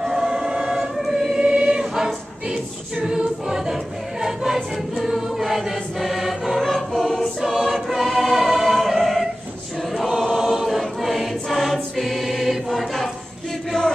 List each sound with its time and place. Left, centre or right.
0.0 s choir: centre
0.5 s choir: right
0.7 s choir: centre
2.0 s choir: centre
6.6 s choir: centre
7.3 s choir: centre
13.7 s chant: centre